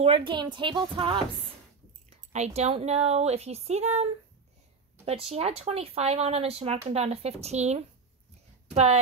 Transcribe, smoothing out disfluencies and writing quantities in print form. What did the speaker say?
Board game tabletops. I don't know if you see them, but she had 25 on them and she marked them down to 15. But